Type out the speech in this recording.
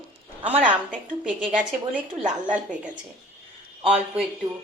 আমার আমটা একটু পেকে গেছে বলে একটু লাল লাল হয়ে গেছে। অল্প একটু।